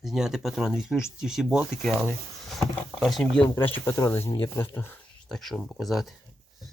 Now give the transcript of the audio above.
Зняти патрон. Відключити ці всі болтики, але першим ділом краще патрона зніму, я просто так, щоб вам показати.